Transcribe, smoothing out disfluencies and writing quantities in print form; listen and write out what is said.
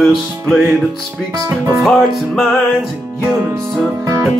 Display that speaks of hearts and minds in unison. And